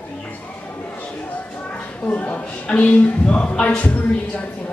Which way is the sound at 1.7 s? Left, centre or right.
Left.